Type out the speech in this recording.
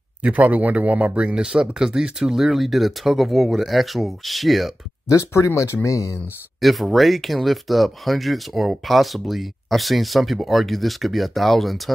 You're probably wondering why am I bringing this up, because these two literally did a tug of war with an actual ship. This pretty much means if Ray can lift up hundreds or possibly, I've seen some people argue this could be 1,000 tons.